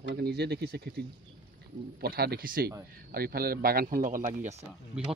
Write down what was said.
আপোনালোকে নিজে দেখিছে, খেতি পথাৰ দেখিছেই, আৰু ইফালে বাগানখন লগত লাগি আছে বৃহৎ।